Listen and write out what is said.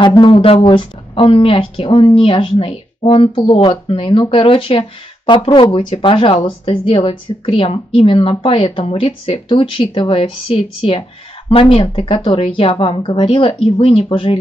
Одно удовольствие. Он мягкий, он нежный, он плотный. Ну, короче, попробуйте, пожалуйста, сделать крем именно по этому рецепту, учитывая все те моменты, которые я вам говорила, и вы не пожалеете.